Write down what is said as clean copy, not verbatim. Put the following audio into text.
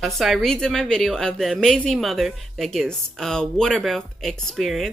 So I redid my video of the amazing mother that gets a waterbirth experience.